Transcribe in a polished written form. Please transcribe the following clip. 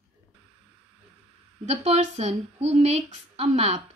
The person who makes a map.